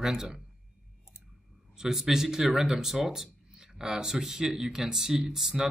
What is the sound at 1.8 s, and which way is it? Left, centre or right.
Speech, centre.